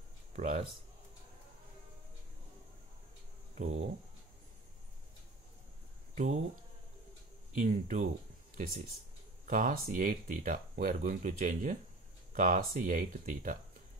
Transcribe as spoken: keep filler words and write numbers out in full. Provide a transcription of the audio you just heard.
Plus two two into this is cos eight theta. We are going to change cos eight theta.